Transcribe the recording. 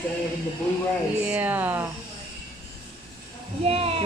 Having the blue rice. Yeah. Yeah.